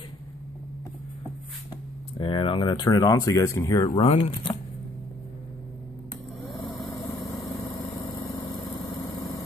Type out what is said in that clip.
And I'm going to turn it on so you guys can hear it run.